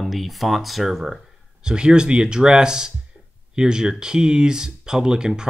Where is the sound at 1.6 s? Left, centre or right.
Centre.